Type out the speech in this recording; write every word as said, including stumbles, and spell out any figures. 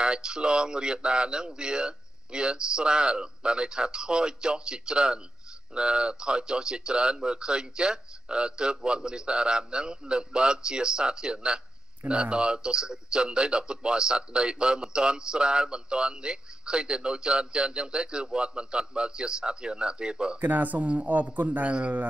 ការឆ្លងរាលដាលហ្នឹងវាវាស្រាល បានន័យថាថយចុះជាច្រើនណា ថយចុះជាច្រើន មើលឃើញចេះ ទើបវត្តមុនីសារាមហ្នឹងនឹងបើកជាសាធារណៈដល់ទស្សនិកជនដី ដល់ពុទ្ធបរិស័ទដី។ បើមិនទាន់ស្រាល មិនទាន់នេះឃើញតែនៅច្រើនច្រើនអញ្ចឹងទេ គឺវត្តមិនទាន់បើកជាសាធារណៈទេ។ បើកណាសូមអរគុណដែល